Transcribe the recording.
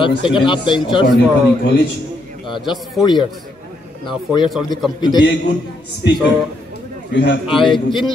I've taken up the in charge for just 4 years. Now 4 years already completed. To be a good speaker, so you have to I keenly